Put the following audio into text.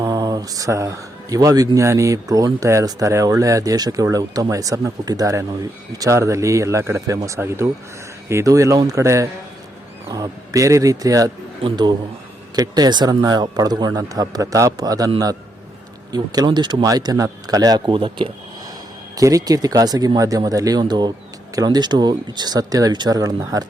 ಯುವ ವಿಜ್ಞಾನಿ ಡ್ರೋನ್ ತಯಾರಿಸ್ತಾರೆ, ಒಳ್ಳೆಯ ದೇಶಕ್ಕೆ ಒಳ್ಳೆಯ ಉತ್ತಮ ಹೆಸರನ್ನ ಕೊಟ್ಟಿದ್ದಾರೆ ಅನ್ನೋ ವಿಚಾರದಲ್ಲಿ ಎಲ್ಲ ಕಡೆ ಫೇಮಸ್ ಆಗಿದ್ದರು. ಇದು ಎಲ್ಲ ಒಂದು ಕಡೆ ಬೇರೆ ರೀತಿಯ ಒಂದು ಕೆಟ್ಟ ಹೆಸರನ್ನು ಪಡೆದುಕೊಂಡಂತಹ ಪ್ರತಾಪ್ ಅದನ್ನು ಇವು ಕೆಲವೊಂದಿಷ್ಟು ಮಾಹಿತಿಯನ್ನು ಕಲೆ ಹಾಕುವುದಕ್ಕೆ ಕಿರಿಕೀರ್ತಿ ಖಾಸಗಿ ಮಾಧ್ಯಮದಲ್ಲಿ ಒಂದು ಕೆಲವೊಂದಿಷ್ಟು ಸತ್ಯದ ವಿಚಾರಗಳನ್ನು.